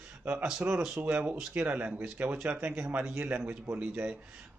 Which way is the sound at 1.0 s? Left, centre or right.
Right.